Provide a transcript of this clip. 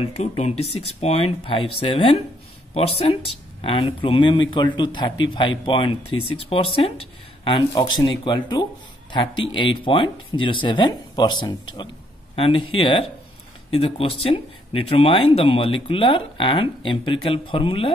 To 26.57% and chromium equal to 35.36% and oxygen equal to 38.07%. Okay. And here is the question: determine the molecular and empirical formula.